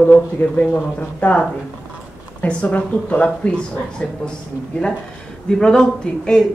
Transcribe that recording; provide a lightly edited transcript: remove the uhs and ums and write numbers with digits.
Prodotti che vengono trattati e soprattutto l'acquisto, se possibile, di prodotti e